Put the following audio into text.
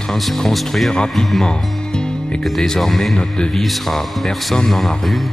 Train de se construire rapidement et que désormais notre devise sera « Personne dans la rue,